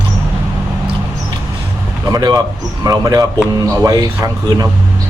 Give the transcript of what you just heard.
เราไม่ได้ว่าปรุงเอาไว้ค้างคืนนะครับ